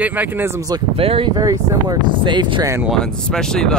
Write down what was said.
Gate mechanisms look very, very similar to Safetran ones, especially the